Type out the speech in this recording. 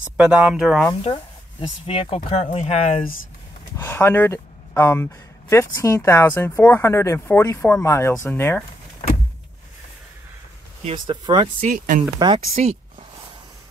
Speedometer. This vehicle currently has 15,444 miles in there. Here's the front seat and the back seat.